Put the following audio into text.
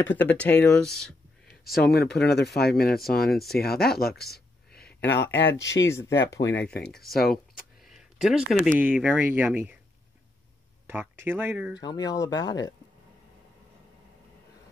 I put the potatoes, so I'm going to put another 5 minutes on and see how that looks. And I'll add cheese at that point, I think. So dinner's going to be very yummy. Talk to you later. Tell me all about it.